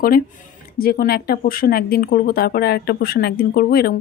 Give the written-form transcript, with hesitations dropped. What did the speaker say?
করে যে কোনো একটা পোর্শন একদিন করব, তারপরে আরেকটা পোর্শন একদিন করব, এরকম।